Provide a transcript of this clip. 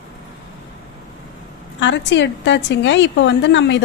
அரைச்சி எடுத்தாச்சுங்க. இப்போ வந்து நம்ம இதை